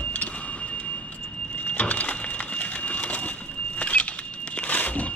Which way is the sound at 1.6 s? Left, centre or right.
Left.